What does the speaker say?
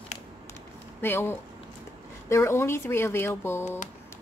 There were only 3 available.